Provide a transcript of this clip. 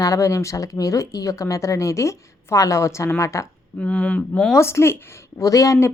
40 నిమిషాలకి మీరు ఈ యొక్క మెథడ్ అనేది ఫాలో అవ్వచ్చు అనమాట. మోస్ట్లీ ఉదయాన్నే.